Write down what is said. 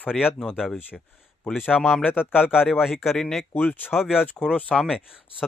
ફરિયાદ નોંધાવી છે. પોલીસે આ મામલે તત્કાલ કાર્યવાહી કરીને કુલ છ વ્યાજખોરો સામે.